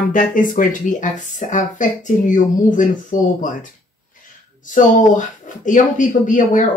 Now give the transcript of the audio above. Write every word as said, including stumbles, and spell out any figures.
That is going to be affecting you moving forward. So young people, be aware.